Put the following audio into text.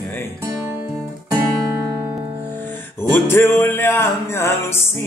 Hein? O teu olhar me alucina.